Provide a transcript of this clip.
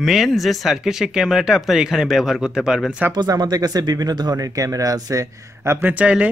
Main যে circuit সেই ক্যামেরাটা আপনার এখানে ব্যবহার করতে পারবেন। সাপোজ আমাদের কাছে বিভিন্ন ধরনের ক্যামেরা আছে, আপনি চাইলে।